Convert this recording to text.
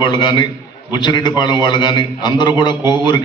వాళ్ళు కానీ, బుచ్చిరెడ్డిపాళెం వాళ్ళు కానీ అందరూ కూడా కోవూరు.